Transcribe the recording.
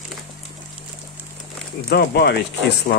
Добавить кислород.